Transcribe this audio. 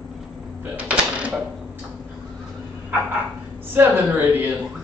Failed. 7 radiant.